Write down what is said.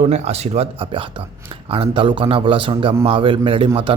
આશીર્વાદ આપ્યા હતા. આણંદ તાલુકાના વલાસણ ગામમાં આવેલ મેલડી માતા.